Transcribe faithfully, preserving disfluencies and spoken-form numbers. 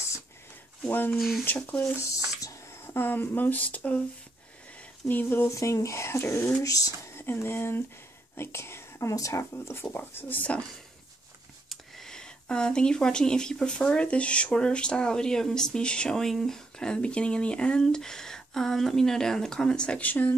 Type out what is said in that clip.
One checklist, um, most of the little thing headers, and then like almost half of the full boxes. So, uh, thank you for watching. If you prefer this shorter style video of me showing kind of the beginning and the end, um, let me know down in the comment section.